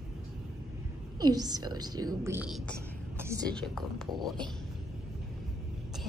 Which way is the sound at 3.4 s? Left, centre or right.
Centre.